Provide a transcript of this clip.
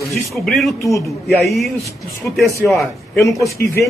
Descobriram tudo. E aí escutei assim, ó, eu não consegui ver.